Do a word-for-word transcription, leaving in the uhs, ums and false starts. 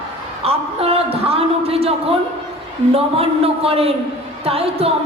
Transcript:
আপনারা ধান উঠে যখন নবান্ন করেন, তাই তো।